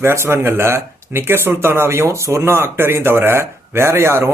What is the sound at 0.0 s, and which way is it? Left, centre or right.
Speech, right.